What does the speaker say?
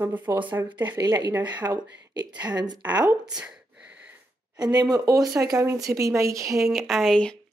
One before, so I'll definitely let you know how it turns out. And then we're also going to be making a